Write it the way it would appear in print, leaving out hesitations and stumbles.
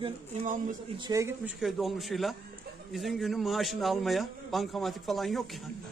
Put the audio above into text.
Bugün imamımız ilçeye gitmiş köy dolmuşuyla. İzin günü maaşını almaya. Bankamatik falan yok yani.